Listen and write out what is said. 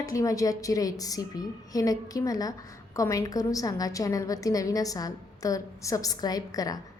वाटली माझी आजची रेसिपी हे नक्की मला कमेंट करून सांगा. चॅनलवरती नवीन असाल तर सबस्क्राईब करा.